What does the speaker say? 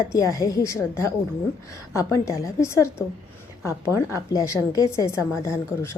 आहे ही श्रद्धा उडवून आपण त्याला विसरतो. आपण आपल्या शंकेचे समाधान करू शकतो.